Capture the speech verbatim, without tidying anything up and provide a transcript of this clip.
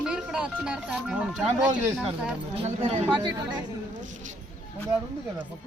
మీరు కూడా వచ్చినారు సార్. మేము చాలా రోజులు చేసినారు కదా మీరు. Forty two days. మరి ఆడ ఉంది కదా పక్కన.